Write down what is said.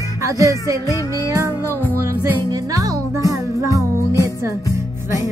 I'll just say, leave me alone. I'm singing all night long. It's a